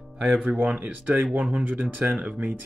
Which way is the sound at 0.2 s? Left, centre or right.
Centre.